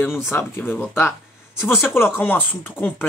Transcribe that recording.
Não sabe o que vai votar. Se você colocar um assunto completo,